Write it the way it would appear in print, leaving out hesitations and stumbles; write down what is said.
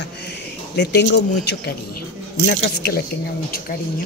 Le tengo mucho cariño. Una cosa es que le tenga mucho cariño.